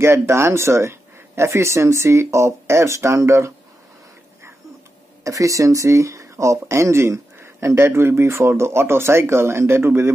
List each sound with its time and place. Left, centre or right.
0.0 s speech: right
5.2 s speech: right